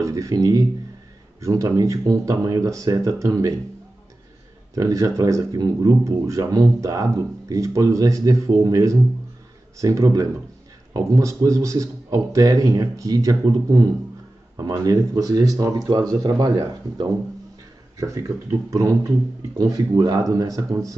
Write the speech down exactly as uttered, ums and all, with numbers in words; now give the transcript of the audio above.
Definir juntamente com o tamanho da seta também. Então ele já traz aqui um grupo já montado, que a gente pode usar esse default mesmo, sem problema. Algumas coisas vocês alterem aqui de acordo com a maneira que vocês já estão habituados a trabalhar. Então já fica tudo pronto e configurado nessa condição.